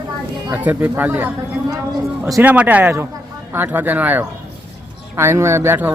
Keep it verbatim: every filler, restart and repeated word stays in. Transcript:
હર્ષદભાઈ પાલિયા. શેના માટે આવ્યા છો? આઠ વાગ્યાનો આવ્યો, આઈને બેઠો.